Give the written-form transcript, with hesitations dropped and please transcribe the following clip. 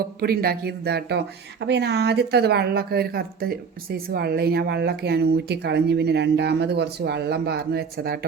പൊടി ഉണ്ടാക്കിയത് ഇതാട്ടോ. അപ്പോൾ ഞാൻ ആദ്യത്തെ അത് വെള്ളമൊക്കെ ഒരു കറുത്ത സൈസ് വെള്ളം, ആ വെള്ളമൊക്കെ ഞാൻ ഊറ്റി കളഞ്ഞ് പിന്നെ രണ്ടാമത് കുറച്ച് വെള്ളം പാർന്ന് വെച്ചതാട്ടോ.